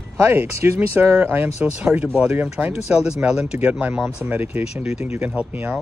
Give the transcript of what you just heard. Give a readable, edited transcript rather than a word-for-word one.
Hi, excuse me, sir. I am so sorry to bother you. I'm trying to sell this melon to get my mom some medication. Do you think you can help me out?